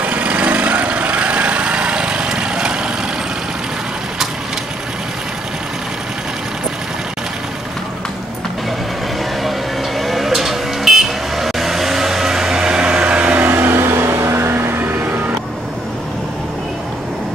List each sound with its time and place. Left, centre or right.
0.0 s lawn mower: centre
9.9 s vehicle: centre
13.5 s music: right